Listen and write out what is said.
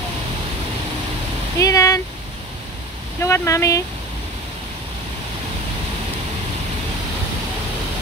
Eden, look at mommy.